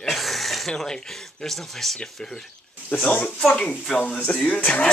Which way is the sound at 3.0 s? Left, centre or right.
Left.